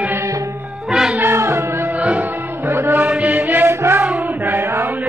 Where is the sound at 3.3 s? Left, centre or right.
Right.